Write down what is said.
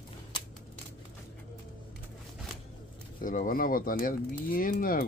Se lo van a botanear bien a